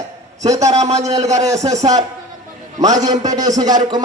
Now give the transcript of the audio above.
సీతారామాంజనేయులు గారు ఎస్ఎస్ఆర్ మాజీ ఎంపీటీసీ గారి.